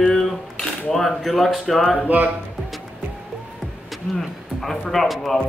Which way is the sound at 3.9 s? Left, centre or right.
Centre.